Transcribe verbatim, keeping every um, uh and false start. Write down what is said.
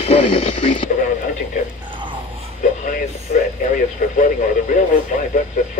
Flooding of streets around Huntington. The highest threat areas for flooding are the railroad viaducts at